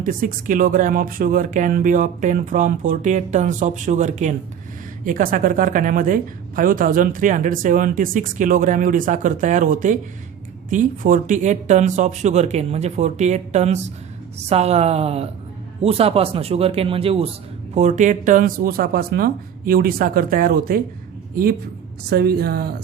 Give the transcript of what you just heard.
6 kilogram of sugar can be obtained from 48 tons of sugar cane. एका साखर कारखान्यामध्ये 5376 kilogram एवढी साखर तयार होते. ती 48 tons of sugar cane, म्हणजे 48 टन्स ऊसापासनं, शुगर केन म्हणजे ऊस, 48 टन्स ऊसापासनं एवढी साखर तयार होते. इफ सवी.